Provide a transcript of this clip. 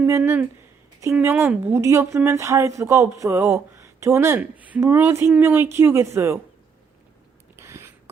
생명은 물이 없으면 살 수가 없어요. 저는 물로 생명을 키우겠어요.